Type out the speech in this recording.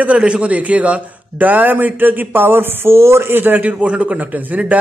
Relation को देखिएगा, diameter की power 4 is directly proportional to conductance, यानी।